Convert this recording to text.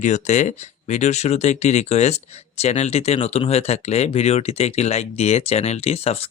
ভিডিওর শুরুতে একটি রিকোয়েস্ট, চ্যানেলটিতে নতুন হয়ে থাকলে ভিডিওটিতে একটি লাইক দিয়ে চ্যানেলটি সাবস্ক্রাইব।